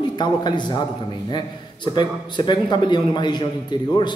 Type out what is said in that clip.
Onde está localizado também, né? Você pega um tabelião de uma região do interior,